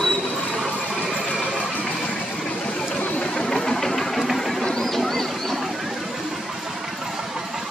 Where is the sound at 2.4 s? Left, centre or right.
Left.